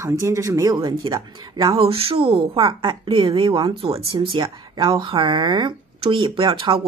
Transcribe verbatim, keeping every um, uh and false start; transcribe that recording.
行间，这是没有问题的。然后竖画，哎，略微往左倾斜，然后横，注意不要超过。